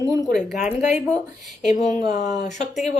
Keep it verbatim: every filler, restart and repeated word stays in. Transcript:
গুনগুন করে গান গাইবো এবং সবথেকে।